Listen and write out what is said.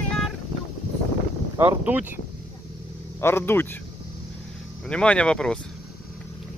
Ордуть. Ордуть. Внимание, вопрос.